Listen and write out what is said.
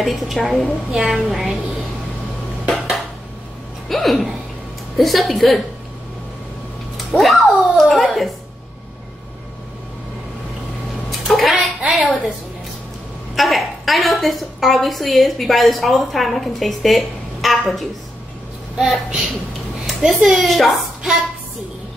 Ready to try it? Yeah, I'm ready. This is something good. Okay. Ooh. I like this. Okay. I know what this one is. Okay. I know what this obviously is. We buy this all the time. I can taste it. Apple juice. This is Straw? Pepsi.